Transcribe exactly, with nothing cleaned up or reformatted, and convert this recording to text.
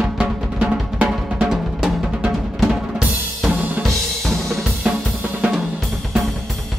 (no speech)